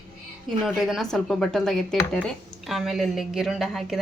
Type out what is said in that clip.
ಈಗ ನೋಡ್ರಿ, ಇದನ್ನು ಸ್ವಲ್ಪ ಬಟ್ಟಲ್ದಾಗ ಎತ್ತಿಟ್ಟೆ ರೀ. ಆಮೇಲೆ ಇಲ್ಲಿ ಗಿರುಂಡ ಹಾಕಿದ.